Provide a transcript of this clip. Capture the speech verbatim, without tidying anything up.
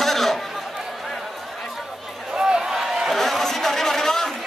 A verlo. Pero bueno, Josito, arriba, arriba.